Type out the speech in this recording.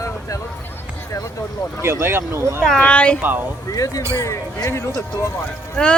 กุญแจรถยนต์หล่น เก็บไว้กับหนู ตาย กระเป๋า ดีที่ไม่ดีที่รู้สึกตัวก่อน เอ